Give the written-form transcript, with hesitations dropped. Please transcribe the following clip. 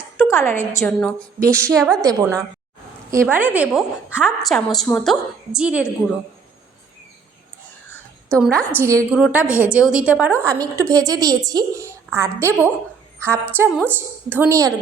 একটু কালারের জন্য, বেশি আবার দেব না। এবারে দেব হাফ চামচ মতো জিরের গুঁড়ো। তোমরা জিরের গুঁড়োটা ভেজেও দিতে পারো, আমি একটু ভেজে দিয়েছি। আর দেব হাফ চামচ ধনিয়ার।